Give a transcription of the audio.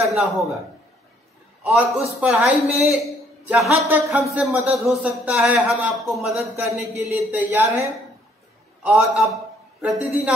करना होगा और उस पढ़ाई में जहां तक हमसे मदद हो सकता है हम आपको मदद करने के लिए तैयार हैं। और अब प्रतिदिन।